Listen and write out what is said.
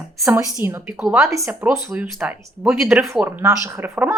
Самостійно піклуватися про свою старість, бо від реформ наших реформаторів.